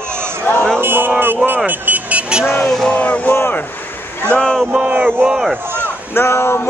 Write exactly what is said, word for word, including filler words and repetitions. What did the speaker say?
No more war! No more war! No more war! No.